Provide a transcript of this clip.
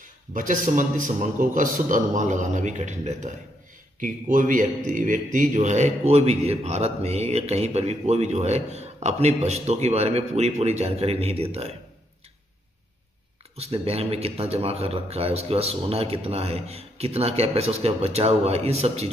बचत संबंधी समंकों का शुद्ध अनुमान लगाना भी कठिन रहता है कि कोई भी व्यक्ति जो है, कोई भी भारत में या कहीं पर भी कोई भी जो है अपनी बचतों के बारे में पूरी पूरी जानकारी नहीं देता है। उसने बैंक में कितना जमा कर रखा है, उसके बाद सोना कितना है, कितना क्या पैसा उसका बचा हुआ है, इन सब चीज़ों।